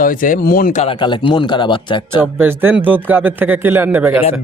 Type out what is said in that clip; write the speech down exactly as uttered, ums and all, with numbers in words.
হয়েছে মন কারা কালে মন কারা বাচ্চা একটা। চব্বিশ দিন দুধ গাভীর থেকে ক্লিয়ার নেমে গেছে।